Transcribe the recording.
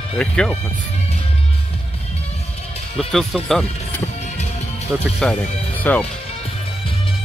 There you go. Liftfield's still done. That's exciting. So.